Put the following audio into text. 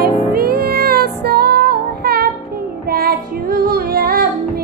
I feel so happy that you love me.